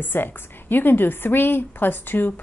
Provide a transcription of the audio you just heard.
6. You can do 3 plus 2.